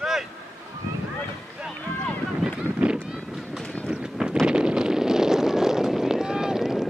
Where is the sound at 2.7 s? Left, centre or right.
Right.